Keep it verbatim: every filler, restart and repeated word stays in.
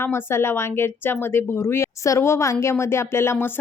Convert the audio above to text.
हा मसाला वांग्याच्या मध्ये भरूया. सर्व वांग्यामध्ये आपल्याला मसाला.